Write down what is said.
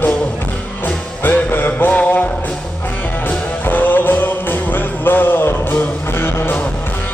Baby boy, cover me with love.